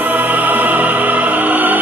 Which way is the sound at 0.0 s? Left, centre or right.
Right.